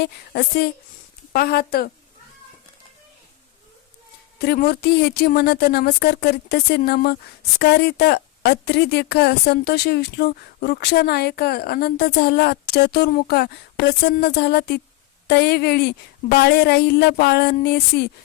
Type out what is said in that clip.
असे पाहात. त्रिमूर्ती हेची म्हणत नमस्कार करीतसे. नमस्कारित अत्री देखा संतोष विष्णू वृक्षनायका अनंत झाला चतुर्मुखा प्रसन्न झाला तयेवेळी बाळे राहिला पाळणेसी.